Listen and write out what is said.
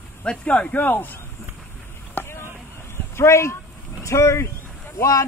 Let's go, girls. 3, 2, 1.